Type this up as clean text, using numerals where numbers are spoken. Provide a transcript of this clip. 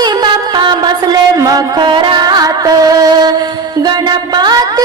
बाप्पा बसले मखरात. गणपती.